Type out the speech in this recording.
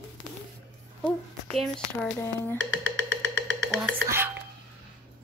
Oh, game is starting. Well, that's loud.